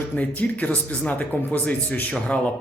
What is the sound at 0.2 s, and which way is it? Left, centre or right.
A man's voice, left.